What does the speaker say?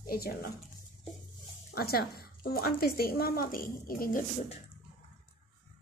এই জন্য। আচ্ছা, ওয়ান পিস দিই মামা দিই, গুড গুড।